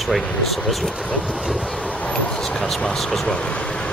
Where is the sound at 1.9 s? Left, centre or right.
Left.